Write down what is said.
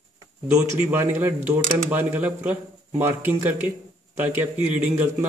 दो चूड़ी बाहर निकला, दो टन बाहर निकला पूरा मार्किंग करके, ताकि आपकी रीडिंग गलत ना।